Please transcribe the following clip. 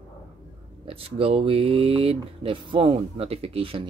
Let's go with the phone notification.